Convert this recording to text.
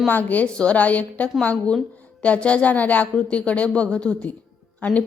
मागे स्वरा एकटक मागून त्याच्या जाणाऱ्या आकृतीकडे बघत होती. आणि.